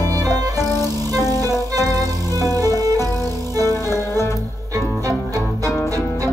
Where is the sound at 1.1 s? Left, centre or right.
Left.